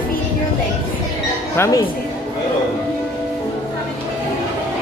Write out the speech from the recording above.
Mami.